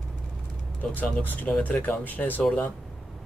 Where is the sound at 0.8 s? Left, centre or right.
Left.